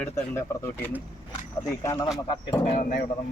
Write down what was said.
എടുത്തിട്ടുണ്ട് അപ്പുറത്ത് വീട്ടിൽ നിന്ന്. അത് ഈ കാണുന്ന നമ്മൾ കട്ടെടുക്കാൻ വന്നേ. ഇവിടെ.